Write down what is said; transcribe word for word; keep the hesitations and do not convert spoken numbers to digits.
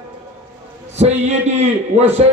سيدي وشيخ.